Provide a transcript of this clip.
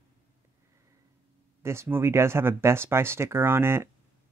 This movie does have a Best Buy sticker on it.